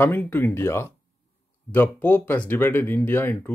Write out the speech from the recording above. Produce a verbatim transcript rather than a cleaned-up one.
Coming to India, the Pope has divided India into